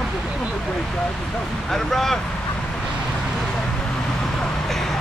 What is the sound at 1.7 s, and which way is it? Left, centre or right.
Speech, centre.